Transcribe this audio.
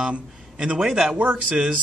And the way that works is